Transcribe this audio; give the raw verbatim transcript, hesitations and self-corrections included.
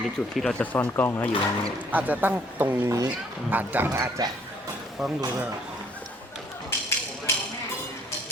นี่จุดที่เราจะซ่อนกล้องนะอยู่ตรงนี้ อาจจะตั้งตรงนี้ อาจจะอาจจะ ต้องดูเลย